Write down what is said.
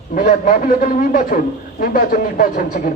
মিলাদ মাহফিলে গেলে নির্বাচন, নির্বাচন, নির্বাচন।